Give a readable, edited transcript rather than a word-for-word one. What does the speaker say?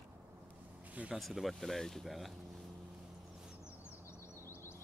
Jonka kanssa te voitte leikitellä.